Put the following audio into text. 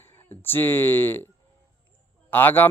যে আগামী।